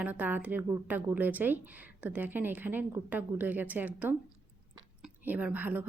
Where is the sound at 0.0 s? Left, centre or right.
Centre.